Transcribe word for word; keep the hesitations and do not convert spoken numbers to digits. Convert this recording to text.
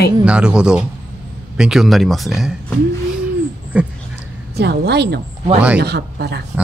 なるほど。勉強になりますね。じゃあ Y の Y の葉っぱだ。